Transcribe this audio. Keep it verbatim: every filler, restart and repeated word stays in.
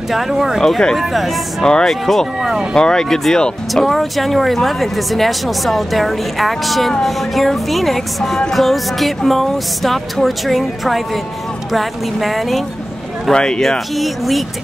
Dot org. Okay. Get with us. All right, cool. All right, good deal. Tomorrow, January eleventh, is a National Solidarity Action here in Phoenix. Close Gitmo, stop torturing Private Bradley Manning. Right, yeah. If he leaked